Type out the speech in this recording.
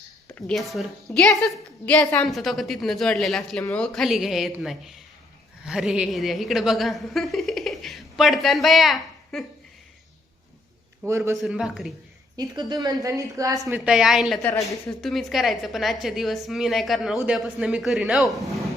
गॅसवर गॅसच गॅस आमचा तो का तिथनं जोडलेला असल्यामुळं खाली घ्या येत नाही. अरे इकडं बघा, पडतान बाया. वर बसून भाकरी. इतकं तुम्ही म्हणता आणि इतकं अस्मिता आईला त्रास दिसत, तुम्हीच करायचं. पण आजच्या दिवस मी नाही करणार, उद्यापासून मी करीन हो.